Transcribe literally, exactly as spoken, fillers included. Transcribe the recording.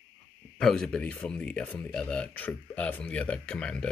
Posability from the from the other troop, uh, from the other commander.